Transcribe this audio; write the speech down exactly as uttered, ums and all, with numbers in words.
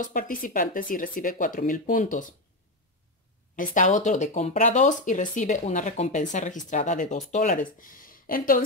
Participantes y recibe cuatro mil puntos. Está otro de compra dos y recibe una recompensa registrada de dos dólares. Entonces,